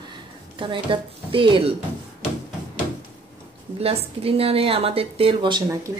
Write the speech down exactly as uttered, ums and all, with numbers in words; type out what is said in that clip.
কারণ এটা তেল, গ্লাস ক্লিনারে আমাদের তেল বসে না, কিন্তু।